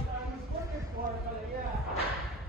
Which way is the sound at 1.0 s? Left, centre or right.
Right.